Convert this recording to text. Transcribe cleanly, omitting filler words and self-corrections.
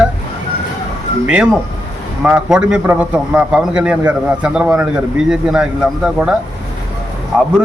మేము మా కూటమి ప్రభుత్వం, మా పవన్ కళ్యాణ్ గారు, మా చంద్రబాబు నాయుడు గారు, బీజేపీ నాయకులు అంతా కూడా అభివృద్ధి.